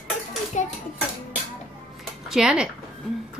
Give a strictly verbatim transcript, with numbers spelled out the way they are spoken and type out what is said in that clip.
Janet.